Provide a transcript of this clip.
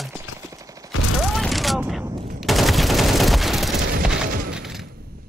Throwing smoke.